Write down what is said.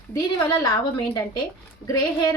దీనివల్ల లాభం ఏంటంటే గ్రే హెయిర్.